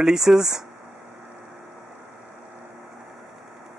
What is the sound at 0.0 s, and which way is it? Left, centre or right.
Speech, centre.